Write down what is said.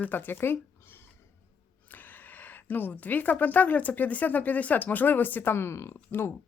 Результат який? Ну, двійка пентаклів — це 50 на 50. Можливості там, ну,